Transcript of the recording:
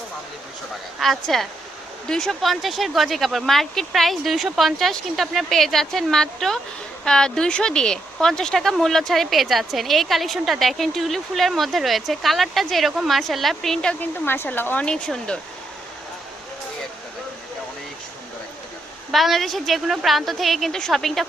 Only 200 টাকা। আচ্ছা, 250-এর গজে কাপড়, মার্কেট প্রাইস 250, কিন্তু আপনারা পেয়ে যাচ্ছেন মাত্র 200 দিয়ে, 50 টাকা মূল্য ছাড়ে পেয়ে যাচ্ছেন। এই কালেকশনটা দেখেন, টিউলিপ ফুলের মধ্যে রয়েছে। কালারটা যেরকম মাশাল্লাহ, প্রিন্টটাও কিন্তু মাশাল্লাহ অনেক সুন্দর। এই একটা দেখেন, এটা অনেক সুন্দর একটা কালার। বাংলাদেশের যে কোনো প্রান্ত থেকে কিন্তু শপিংটা।